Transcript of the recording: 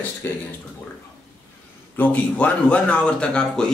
के अगेंस्ट में बोल रहा हूं, क्योंकि 1 आवर तक आपको।